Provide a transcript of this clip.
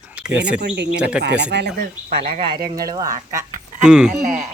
കേസരി. കൊണ്ട് ഇങ്ങനെ പല പലത് പല കാര്യങ്ങളും ആക്കാം അല്ലേ?